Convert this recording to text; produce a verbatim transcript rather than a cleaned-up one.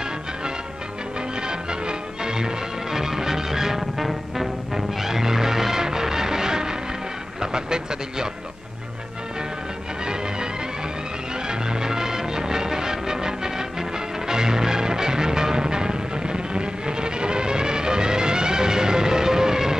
La partenza degli otto.